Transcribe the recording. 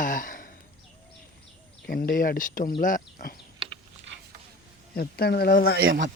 கெண்டையை அடிச்சிட்டோம்ல. எத்தனை தடவை தான்.